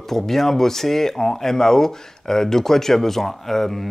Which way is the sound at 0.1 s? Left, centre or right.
Centre.